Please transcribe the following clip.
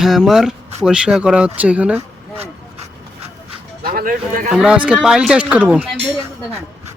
Hammer পরিষ্কার করা হচ্ছে এখানে। আমরা আজকে পাইল টেস্ট করব।